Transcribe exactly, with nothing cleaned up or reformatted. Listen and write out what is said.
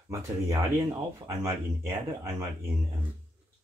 Materialien auf. Einmal in Erde, einmal in, ähm,